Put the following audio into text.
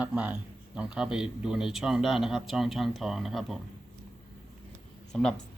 ากมาย ลองเข้าไปดูในช่องได้นะครับ ช่องช่างทองนะครับผม สำหรับ